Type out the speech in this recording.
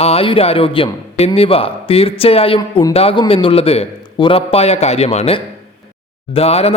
ആയുരാരോഗ്യം എന്നിവ തീർച്ചയായും ഉണ്ടാകുമെന്നുള്ളത് ഉറപ്പായ കാര്യമാണ്. ധാരണ.